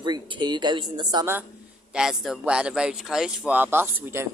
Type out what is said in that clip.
Route 2 goes in the summer. There's where the road's closed for our bus. We don't